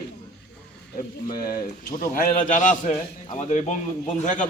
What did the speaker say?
ছোট ভাইয়েরা যারা আছে আমাদের এই বন্ধু।